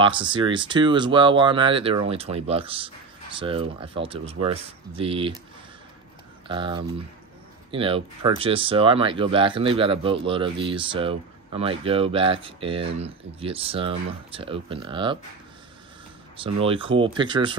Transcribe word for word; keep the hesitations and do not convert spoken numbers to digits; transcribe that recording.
Box of Series two as well while I'm at it. They were only twenty bucks, so I felt it was worth the, um, you know, purchase. So I might go back, and they've got a boatload of these, so I might go back and get some to open up. Some really cool pictures.